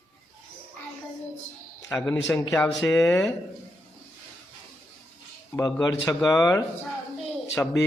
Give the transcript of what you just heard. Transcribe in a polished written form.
આગળની સંખ્યા આવશે બગડ છગડ 26.